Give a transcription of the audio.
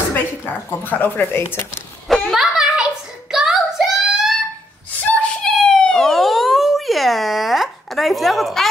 Een beetje klaar. Kom, we gaan over naar het eten. Mama heeft gekozen sushi! Oh yeah! En hij heeft wel wat